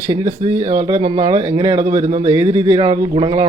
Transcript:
ശനിയുടെ സ്ഥിതി വളരെ നന്നാണ്. എങ്ങനെയാണത് വരുന്നത്, ഏത് രീതിയിലാണ് ഗുണങ്ങളാണ്.